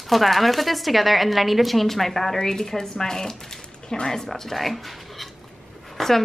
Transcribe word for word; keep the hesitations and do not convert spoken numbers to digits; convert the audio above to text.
Hold on, I'm gonna put this together and then I need to change my battery because my camera is about to die. So I'm